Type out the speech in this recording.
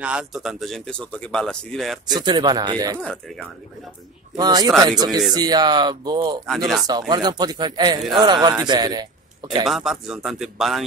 Alto, tanta gente sotto che balla, si diverte. Sotto le banane. E ma dov'è la telecamera? Ma io penso che sia, boh, non lo so, guarda un po' di qua. Ora guardi bene. Ok. E il Banana Party sono tante banane.